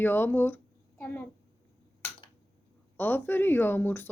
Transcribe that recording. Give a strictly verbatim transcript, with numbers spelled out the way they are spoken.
Yağmur. Tamam. Aferin Yağmur.